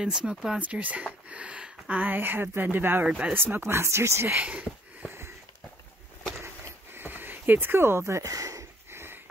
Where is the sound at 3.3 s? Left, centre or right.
Right.